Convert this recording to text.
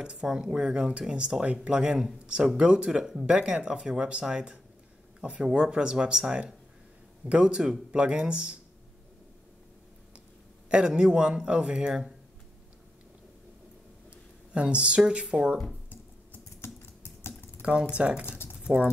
Form, we're going to install a plugin. So go to the backend of your website, of your WordPress website, go to plugins, add a new one over here, and search for Contact Form.